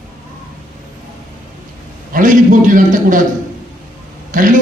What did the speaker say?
அழகி போட்டி நடத்தக்கூடாது.